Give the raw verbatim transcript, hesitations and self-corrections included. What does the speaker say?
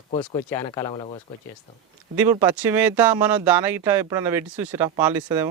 కోసుకొచ్చి ఆనకాలంలో కోసుకొచ్చి వేస్తాం. ఇది ఇప్పుడు పచ్చి మేత మనం దాన ఇట్లా ఎప్పుడన్నా పెట్టి చూసిరా, పాలు ఇస్తుందేమో?